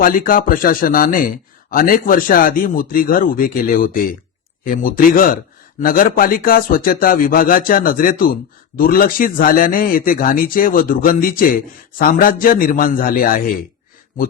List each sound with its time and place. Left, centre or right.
0.0 s speech: left